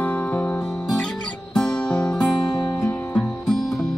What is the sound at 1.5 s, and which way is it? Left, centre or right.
Music, centre.